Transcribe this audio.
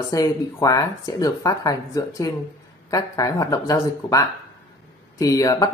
bị khóa sẽ được phát hành dựa trên các cái hoạt động giao dịch của bạn. Thì bắt.